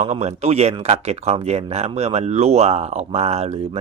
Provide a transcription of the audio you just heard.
ก็เหมือนตู้เย็นกักเก็บความเย็นนะฮะเมื่อมันรั่วออกมาหรือมัน